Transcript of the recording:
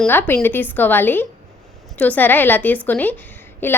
పిండి తీసుకోవాలి. చూసారా, ఇలా తీసుకుని ఇలా.